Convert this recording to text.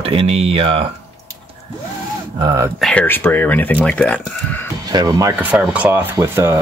Any hairspray or anything like that. So I have a microfiber cloth with